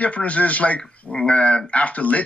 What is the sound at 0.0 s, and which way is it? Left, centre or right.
Speech, left.